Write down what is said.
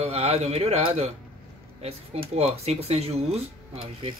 Ah, deu melhorada, ó. Parece que ficou, pô, 100% de uso. Ó, a gente vê.